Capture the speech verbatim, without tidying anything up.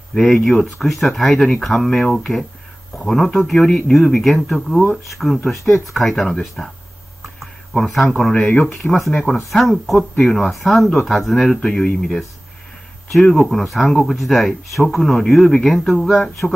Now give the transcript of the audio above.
礼儀を尽くした態度に感銘を受け、この時より劉備玄徳を主君として仕えたのでした。この三顧の礼、よく聞きますね。この三顧っていうのは三度尋ねるという意味です。中国の三国時代、蜀の劉備玄徳が諸葛